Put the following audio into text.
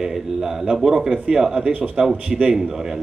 La burocrazia adesso sta uccidendo realmente.